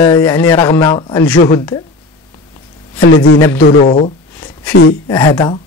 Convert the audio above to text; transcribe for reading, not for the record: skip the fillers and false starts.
يعني رغم الجهد الذي نبذله في هذا.